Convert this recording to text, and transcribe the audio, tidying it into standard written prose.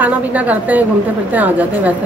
खाना पीना करते हैं, घूमते फिरते हैं, आ जाते हैं वैसे।